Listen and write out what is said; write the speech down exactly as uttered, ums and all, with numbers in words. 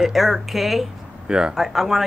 Eric K. Yeah. I, I want to.